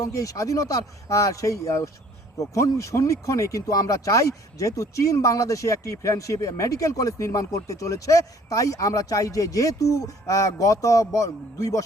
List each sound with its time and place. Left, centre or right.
0.0 s speech: left